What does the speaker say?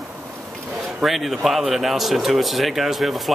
Randy, the pilot, announced it to us, says, "Hey guys, we have a flight.